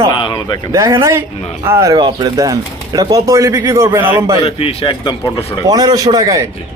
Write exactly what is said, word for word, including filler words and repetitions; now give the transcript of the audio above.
না, এখনো দেখেন। দেখে নাই? না, না। আরে বাপরে, দেন এটা কত হইলে বিক্রি করবেন আলম ভাই? একবারে ফিস একদম পনেরোশো টাকা। পনেরোশো টাকায়।